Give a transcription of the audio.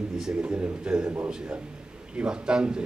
Índice que tienen ustedes de morosidad. Y bastante.